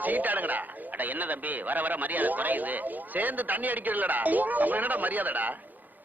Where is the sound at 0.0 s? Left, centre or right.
Right.